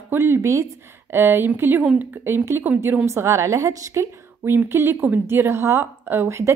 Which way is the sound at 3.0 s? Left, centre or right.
Right.